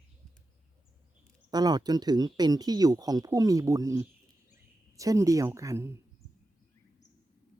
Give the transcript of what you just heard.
ตลอดจนถึงเป็นที่อยู่ของผู้มีบุญ เช่นเดียวกัน